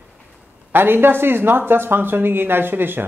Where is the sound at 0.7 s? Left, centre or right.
Right.